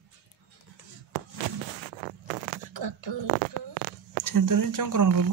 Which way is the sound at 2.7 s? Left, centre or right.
Right.